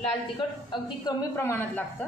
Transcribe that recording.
लाल तिखट अगदी कमी प्रमाणात लागतं.